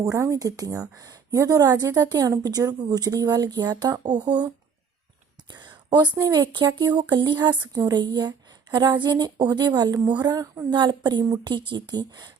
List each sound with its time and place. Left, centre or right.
0.0 s a woman's voice: right
5.5 s a sound: right
6.2 s a woman's voice: right
7.6 s a woman's voice: right
10.7 s speech: right
11.4 s speech: right